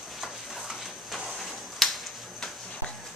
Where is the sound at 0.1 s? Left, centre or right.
Centre.